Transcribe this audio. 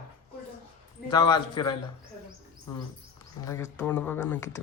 जाऊ आज फिरायला. लगेच तोंड बघा ना किती.